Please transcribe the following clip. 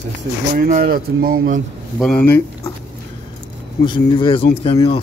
C'est joyeux Noël à tout le monde, man. Bonne année. Moi, j'ai une livraison de camion à